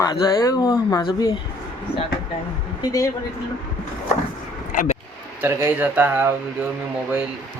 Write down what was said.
माझं आहे, माझं बी आहे. सागर काय म्हणते? ते दे बरं इकडलं. तर काही आता हा व्हिडिओ मी मोबाईल.